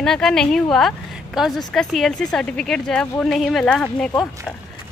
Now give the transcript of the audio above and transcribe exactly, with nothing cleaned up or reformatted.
का नहीं हुआ because उसका C L C certificate जो है वो नहीं मिला हमने को।